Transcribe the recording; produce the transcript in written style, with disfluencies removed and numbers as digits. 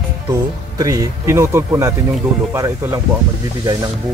2, 3. Pinutol po natin yung dulo para ito lang po ang magbibigay ng